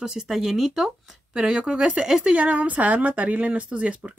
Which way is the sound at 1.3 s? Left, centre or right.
Right.